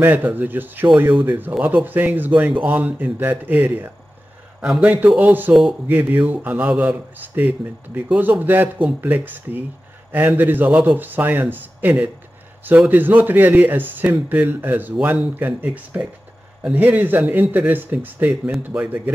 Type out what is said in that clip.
Matters. I just show you there's a lot of things going on in that area. I'm going to also give you another statement. Because of that complexity, and there is a lot of science in it, so it is not really as simple as one can expect. And here is an interesting statement by the